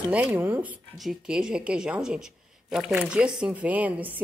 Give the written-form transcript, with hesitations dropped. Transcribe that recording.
Nenhum de queijo, requeijão, gente. Eu aprendi assim, vendo,